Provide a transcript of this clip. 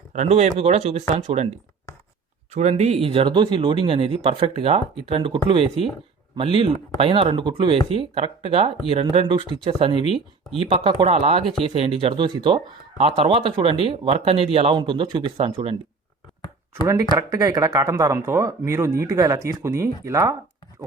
రెండు వైపు కూడా చూపిస్తాను చూడండి. చూడండి, ఈ జర్దోసి లోడింగ్ అనేది పర్ఫెక్ట్గా ఇటు రెండు కుట్లు వేసి మళ్ళీ పైన రెండు కుట్లు వేసి కరెక్ట్గా ఈ రెండు రెండు స్టిచ్చెస్ అనేవి ఈ పక్క కూడా అలాగే చేసేయండి జర్దోసితో. ఆ తర్వాత చూడండి వర్క్ అనేది ఎలా ఉంటుందో చూపిస్తాను చూడండి. చూడండి, కరెక్ట్గా ఇక్కడ కాటన్ దారంతో మీరు నీట్గా ఇలా తీసుకుని ఇలా.